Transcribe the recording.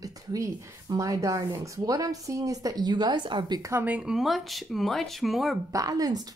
3, my darlings. What I'm seeing is that you guys are becoming much, much more balanced.